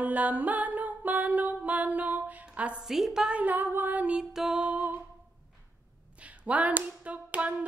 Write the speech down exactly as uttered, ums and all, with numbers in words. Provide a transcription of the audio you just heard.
La mano, mano, mano, así baila Juanito. Juanito cuando.